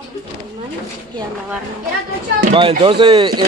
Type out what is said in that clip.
Va, entonces.